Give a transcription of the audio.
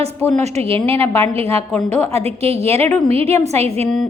ಸ್ಪೂನ್ನಷ್ಟು ಎಣ್ಣೆನ ಬಾಣಲಿಗೆ ಹಾಕ್ಕೊಂಡು ಅದಕ್ಕೆ 2 ಮೀಡಿಯಮ್ ಸೈಜಿನ.